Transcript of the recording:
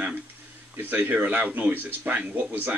If they hear a loud noise, it's bang, what was that?